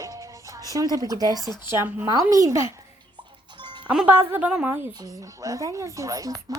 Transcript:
Şunu tabii ki de seçeceğim. Mal mıyım ben? Ama bazıları bana mal yazıyor. Neden yazıyorsunuz? Mal?